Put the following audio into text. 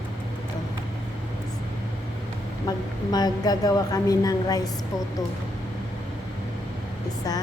Ito. Maggagawa kami ng rice puto. Isa.